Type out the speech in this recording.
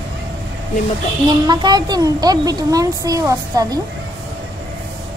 నిమ్మకాయ. నిమ్మకాయ తింటే విటమిన్ సి వస్తుంది.